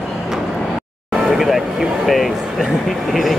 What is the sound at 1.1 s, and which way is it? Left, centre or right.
Speech, centre.